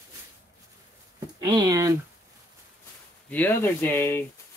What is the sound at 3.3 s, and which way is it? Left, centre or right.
Speech, centre.